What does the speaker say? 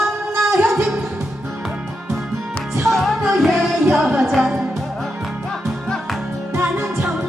나여진 천로의 여자. 나는.